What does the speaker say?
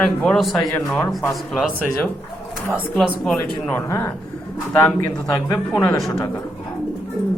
অনেক বড় সাইজের নর, ফার্স্ট ক্লাস সাইজের, ফার্স্ট ক্লাস কোয়ালিটির নর। হ্যাঁ, দাম কিন্তু থাকবে 1500 টাকা।